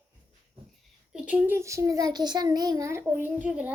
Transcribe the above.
Üçüncü kişimiz arkadaşlar Neymar. Oyuncu biraz.